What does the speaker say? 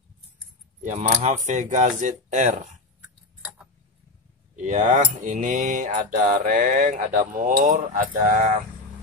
Yamaha Vega ZR. Ya, ini ada reng, ada mur, ada.